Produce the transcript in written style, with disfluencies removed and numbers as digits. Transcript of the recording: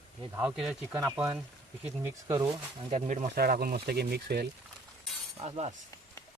हे घाव केलं चिकन आपण पिशवीत मिक्स करू आणि त्यात मीठ मसाला टाकून मस्त की मिक्स होईल. बस बस.